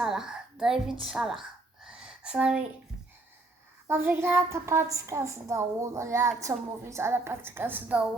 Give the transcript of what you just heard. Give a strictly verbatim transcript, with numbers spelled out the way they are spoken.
Salah, David Salah. Przynajmniej no wygrała ta paczka z dołu, no nie wiem co mówić, ale paczka z dołu.